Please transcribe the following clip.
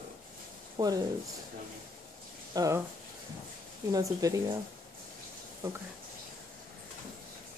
What is? Oh. You know it's a video? Okay.